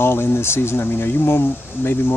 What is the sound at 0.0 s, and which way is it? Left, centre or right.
Speech, left.